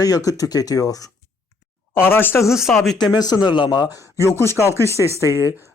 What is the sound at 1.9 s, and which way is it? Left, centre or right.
Speech, left.